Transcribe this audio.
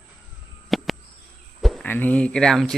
आणि इकडे आमची.